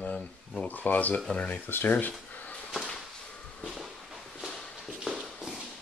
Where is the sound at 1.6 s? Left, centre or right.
Left.